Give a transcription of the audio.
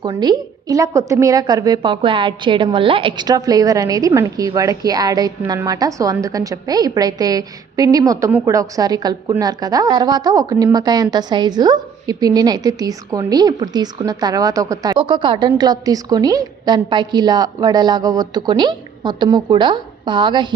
ఇలా కొత్తిమీర కరివేపాకు యాడ్ చేయడం వల్ల ఎక్స్ట్రా ఫ్లేవర్ అనేది మనకి వడకి యాడ్ అవుతుంది అనమాట. సో అందుకని చెప్పి ఇప్పుడైతే పిండి మొత్తము కూడా ఒకసారి కలుపుకున్నారు కదా. తర్వాత ఒక నిమ్మకాయ అంత సైజు ఈ పిండిని అయితే తీసుకోండి. ఇప్పుడు తీసుకున్న తర్వాత ఒక కాటన్ క్లాత్ తీసుకొని దానిపైకి ఇలా వడలాగా ఒత్తుకొని మొత్తము కూడా బాగా.